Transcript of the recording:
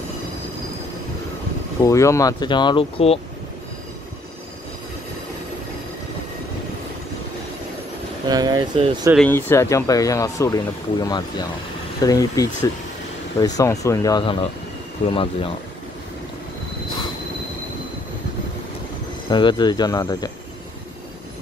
不用嘛，这将要入库。现在应该是401次来将北香港树林的普悠玛字样，401B 次为送树林调上的普悠玛字样。那个字叫哪的叫？